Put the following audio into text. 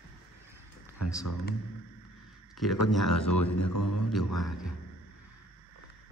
Hàng xóm kia đã có nhà ở rồi thì nó có điều hòa kìa.